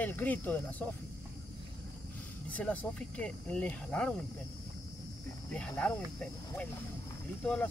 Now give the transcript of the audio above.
El grito de la Sofi. Dice la Sofi que le jalaron el pelo. Le jalaron el pelo. Bueno, el grito de la